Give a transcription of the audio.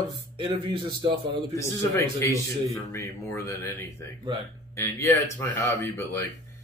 Interviews and stuff on other people's This is a channels that you'll see. vacation for me more than anything. Right. And yeah, it's my hobby, but like,